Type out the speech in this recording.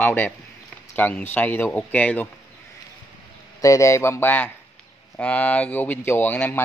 Bao đẹp, cần xây luôn, ok luôn. TD33 Robin chùa anh em.